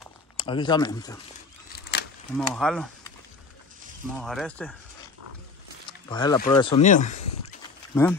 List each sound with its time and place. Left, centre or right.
0.4 s speech: centre
1.7 s a sound: left
2.3 s speech: centre
4.2 s speech: centre
5.9 s wild animals: centre
6.5 s speech: centre
7.9 s speech: centre